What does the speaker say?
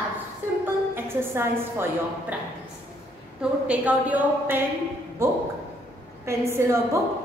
Simple exercise for your practice. So take out your pen, book, pencil or book.